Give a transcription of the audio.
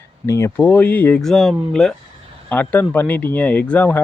நீங்கள் போய் எக்ஸாமில் அட்டன் பண்ணிட்டீங்க, எக்ஸாம்.